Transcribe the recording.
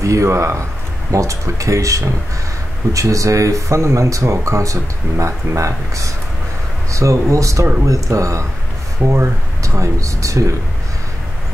Review multiplication, which is a fundamental concept in mathematics. So we'll start with 4 times 2.